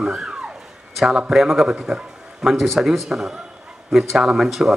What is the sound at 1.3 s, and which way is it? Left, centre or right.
A man's voice, centre.